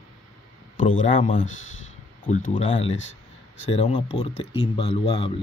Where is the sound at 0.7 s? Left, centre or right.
Left.